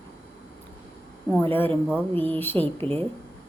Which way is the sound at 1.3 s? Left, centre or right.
Centre.